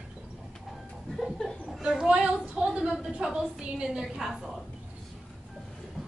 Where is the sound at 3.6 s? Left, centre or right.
Centre.